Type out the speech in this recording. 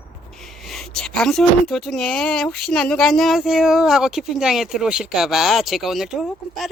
자, 방송 도중에 혹시나 누가 안녕하세요 하고 캠핑장에 들어오실까봐 제가 오늘 조금 빠르게.